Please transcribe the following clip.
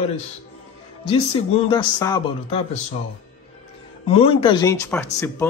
Horas, de segunda a sábado, tá, pessoal? Muita gente participando.